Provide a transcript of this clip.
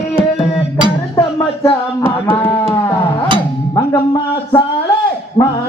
கருத்த மச்சான் மங்கம்மா சாலை.